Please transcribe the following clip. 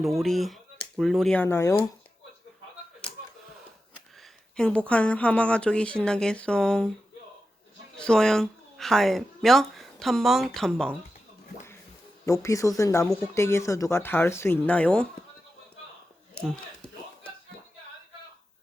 물놀이 하나요? 행복한 하마 가족이 신나게 수영하며 첨벙첨벙. 높이 솟은 나무 꼭대기에서 누가 닿을 수 있나요?